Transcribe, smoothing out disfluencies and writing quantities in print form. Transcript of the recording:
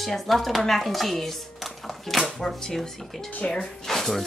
She has leftover mac and cheese. I'll give you a fork too so you could share.